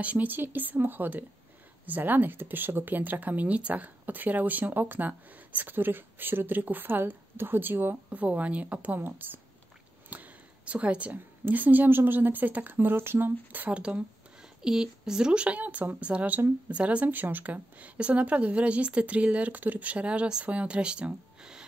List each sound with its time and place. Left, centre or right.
0.0 s speech: right
10.0 s a sound: right
11.1 s speech: right
13.7 s speech: centre
16.7 s speech: right